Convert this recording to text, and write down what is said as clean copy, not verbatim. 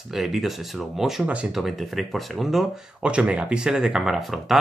Vídeos slow motion a 120 frames por segundo, 8 megapíxeles de cámara frontal.